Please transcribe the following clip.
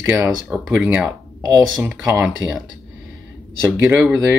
Guys are putting out awesome content. So get over there.